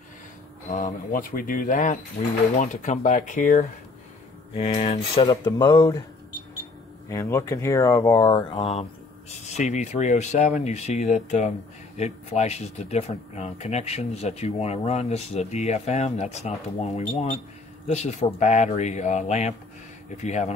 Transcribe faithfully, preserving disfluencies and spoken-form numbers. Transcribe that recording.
Um, and once we do that, we will want to come back here and set up the mode. And look in here of our um, C V three oh seven, you see that um, it flashes the different uh, connections that you want to run. This is a D F M, that's not the one we want. This is for battery uh, lamp if you have an